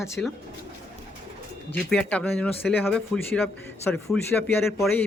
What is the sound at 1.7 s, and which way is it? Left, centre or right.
Speech, centre.